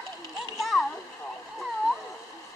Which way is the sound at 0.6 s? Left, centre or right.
Centre.